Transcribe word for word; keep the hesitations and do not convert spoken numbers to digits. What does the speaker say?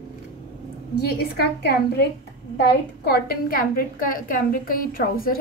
ये इसका cambric dyed cotton cambric का कैम्ब्रिक का ये ट्राउज़र।